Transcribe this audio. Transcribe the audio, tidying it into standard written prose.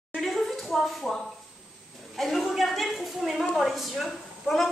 Je l'ai revue trois fois. Elle me regardait profondément dans les yeux pendant